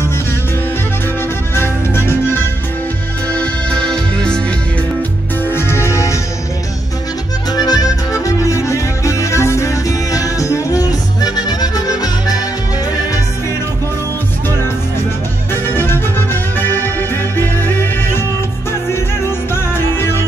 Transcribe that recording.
No es que quiera ni que quieras que el tiempo busca, es que no conozco la ciudad y me pierdo fácil en los barrios.